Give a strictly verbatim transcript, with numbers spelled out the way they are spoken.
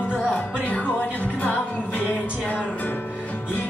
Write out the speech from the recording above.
Приходит к нам ветер и